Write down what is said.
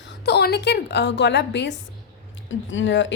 তো অনেকের গলা বেস।